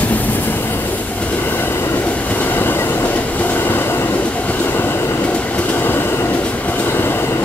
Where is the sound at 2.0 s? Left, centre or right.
Left.